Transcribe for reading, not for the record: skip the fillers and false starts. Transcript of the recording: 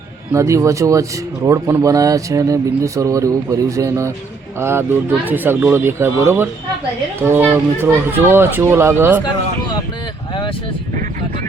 નદી વચ્ચોવચ્ચ રોડ પણ બનાવ્યા છે અને બિંદુ સરોવર એવું કર્યું છે અને આ દૂર દૂરથી સગડોળો દેખાય, બરોબર. તો મિત્રો, જુઓ કેવો લાગે. આપણે આવ્યા છે.